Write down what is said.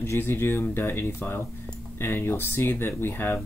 gzdoom.ini file, and you'll see that we have